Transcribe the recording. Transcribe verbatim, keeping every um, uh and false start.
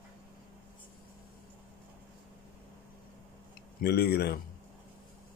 Milligram.